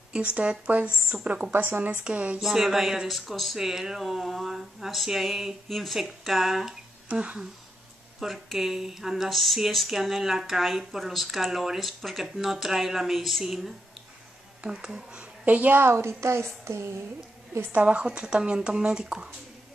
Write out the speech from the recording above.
Y usted, pues, su preocupación es que ella no se vaya a descoser o así a infectar. Porque anda, si es que anda en la calle por los calores, porque no trae la medicina. Okay. Ella ahorita está bajo tratamiento médico.